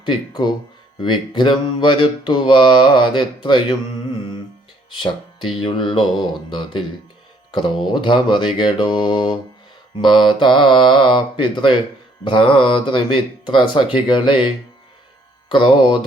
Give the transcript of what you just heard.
ശക്തിക്കു വിഘ്നം വരുത്തുവാനെത്രയും ശക്തിയുള്ളോന്നതിൽ ക്രോധമറികടോ. മാതാ പിതൃ ഭ്രാതൃമിത്ര സഖികളെ ക്രോധ.